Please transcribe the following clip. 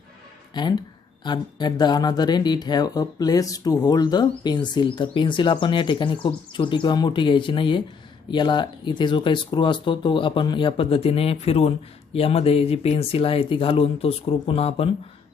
And at the another end it have a place to hold the pencil. तर pencil आपण या ठिकाणी खूप छोटी किंवा मोठी घ्यायची नाही आहे. याला इथे जो काही स्क्रू असतो तो आपण या पद्धतीने फिरवून यामध्ये जी पेन्सिल आहे ती घालून तो स्क्रू पुन्हा आपण.